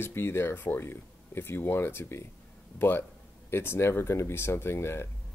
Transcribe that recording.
Be there for you if you want it to be, but it's never going to be something that